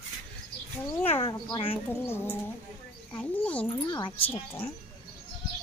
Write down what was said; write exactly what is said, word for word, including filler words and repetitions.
என்ன வாங்க போகிறான் தெரியலையே. கையில் என்னமோ வச்சிருக்கேன்.